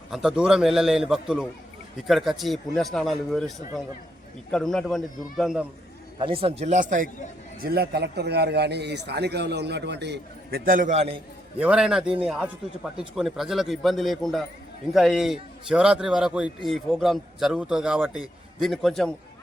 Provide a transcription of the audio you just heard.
అంత దూరం వెళ్ళలేని భక్తులు ఇక్కడికి వచ్చి పుణ్యస్నానాలు వివరిస్తున్నారు. ఇక్కడ ఉన్నటువంటి దుర్గంధం కనీసం జిల్లా స్థాయి జిల్లా కలెక్టర్ గారు కానీ, ఈ స్థానికంలో ఉన్నటువంటి పెద్దలు కానీ ఎవరైనా దీన్ని ఆచితూచి పట్టించుకొని ప్రజలకు ఇబ్బంది లేకుండా ఇంకా ఈ శివరాత్రి వరకు ఈ ప్రోగ్రాం జరుగుతుంది కాబట్టి దీన్ని కొంచెం.